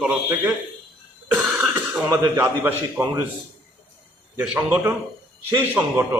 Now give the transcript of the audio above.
তরফ থেকে আমাদের যে আদিবাসী কংগ্রেস যে সংগঠন, সেই সংগঠন।